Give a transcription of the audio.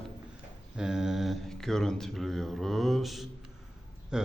Görüntülüyoruz.